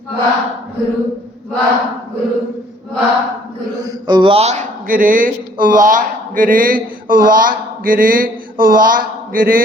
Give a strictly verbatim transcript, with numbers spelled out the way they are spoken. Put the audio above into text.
Waheguru Waheguru Waheguru. Waheguru Waheguru Waheguru Waheguru.